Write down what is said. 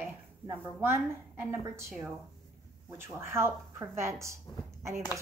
Number 1 and number 2, which will help prevent any of those.